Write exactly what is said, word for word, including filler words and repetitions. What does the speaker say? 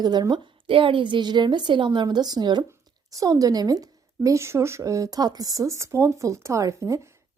Saygılarımı, değerli izleyicilerime selamlarımı da sunuyorum. Son dönemin meşhur tatlısı Spoonful tarifini